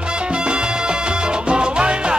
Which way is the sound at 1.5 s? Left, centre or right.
Right.